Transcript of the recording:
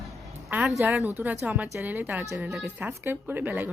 আর যারা নতুন আছো আমার চ্যানেলে, তারা চ্যানেলটাকে সাবস্ক্রাইব করে বেল আইকন।